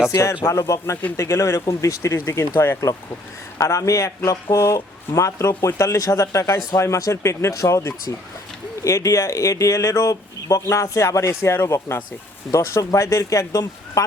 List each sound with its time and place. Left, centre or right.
0.1 s speech: left